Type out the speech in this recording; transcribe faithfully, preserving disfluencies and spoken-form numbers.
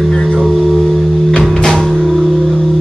Here it goes.